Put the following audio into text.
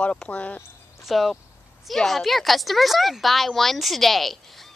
Bought a plant. So, see how happy our customers are? Buy one today.